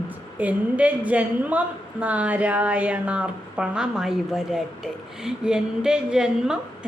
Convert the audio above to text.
എന്റെ ജന്മം നാരായണാർപ്പണമായി വരട്ടെ. എന്റെ ജന്മം.